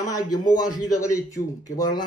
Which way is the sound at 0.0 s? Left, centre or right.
Centre.